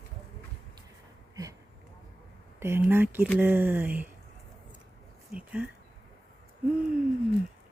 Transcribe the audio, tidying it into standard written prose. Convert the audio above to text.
แดงน่ากินเลย นี่คะ